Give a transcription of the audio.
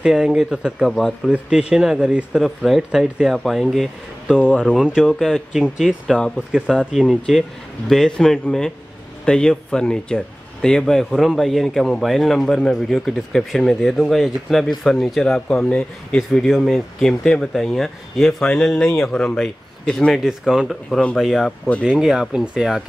से आएंगे तो सदकाबाद पुलिस स्टेशन है। अगर इस तरफ राइट साइड से आप आएंगे तो हारून चौक है, चिंगची स्टॉप, उसके साथ ये नीचे बेसमेंट में तैयब फर्नीचर। तैयब भाई, खुर्रम भाई, इनका मोबाइल नंबर मैं वीडियो के डिस्क्रिप्शन में दे दूंगा। ये जितना भी फर्नीचर आपको हमने इस वीडियो में कीमतें बताई हैं, ये फाइनल नहीं है खुर्रम भाई, इसमें डिस्काउंट खुर्रम भाई आपको देंगे, आप इनसे आके।